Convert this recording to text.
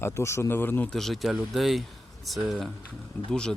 А то, що не вернути життя людей, це дуже.